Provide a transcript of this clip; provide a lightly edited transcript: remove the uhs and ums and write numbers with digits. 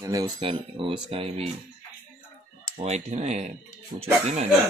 उसका भी वाइट है ना, ये कुछ होती है ना।